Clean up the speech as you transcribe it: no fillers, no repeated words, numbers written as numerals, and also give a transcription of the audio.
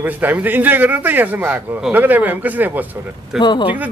हामी त इन्जोय गरेर त यहाँसम्म आएको, नगरे हामी कसरी यहाँ बस्छौँ र?